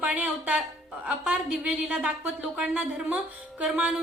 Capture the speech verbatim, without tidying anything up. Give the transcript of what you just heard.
अवतार अपार दिव्यलीला दाखवत लोकांना धर्म कर्मानु.